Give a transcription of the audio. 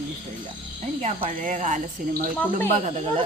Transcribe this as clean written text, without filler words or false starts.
ഇഷ്ടമില്ല. എനിക്ക് ആ പഴയകാല സിനിമകൾ, കുടുംബ കഥകൾ.